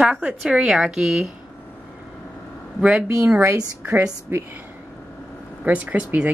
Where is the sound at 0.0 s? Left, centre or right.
Centre.